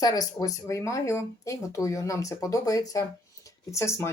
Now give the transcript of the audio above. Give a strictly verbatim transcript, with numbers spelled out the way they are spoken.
Зараз ось виймаю і готую. Нам це подобається і це смачно.